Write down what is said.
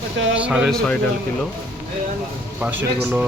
6.5 Real kilo. পাশেরগুলো।